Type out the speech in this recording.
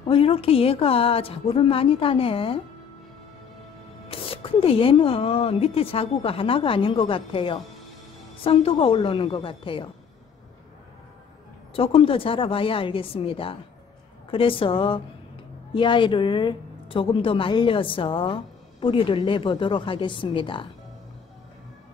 이렇게 얘가 자구를 많이 다네. 근데 얘는 밑에 자구가 하나가 아닌 것 같아요. 쌍두가 올라오는 것 같아요. 조금 더 자라봐야 알겠습니다. 그래서 이 아이를 조금 더 말려서 뿌리를 내보도록 하겠습니다.